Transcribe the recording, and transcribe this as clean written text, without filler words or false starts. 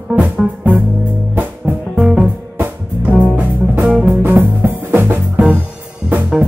(no speech)